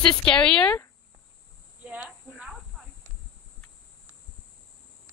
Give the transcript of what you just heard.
Is it scarier? Yeah, now it's fine.